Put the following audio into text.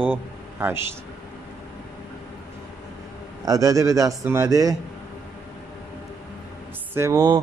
8. عدد به دست اومده 3 و.